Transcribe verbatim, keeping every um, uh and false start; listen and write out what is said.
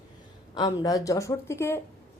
আমরা যশোর থেকে।